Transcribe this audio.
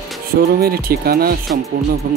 শোরুমের ঠিকানা সম্পূর্ণ এবং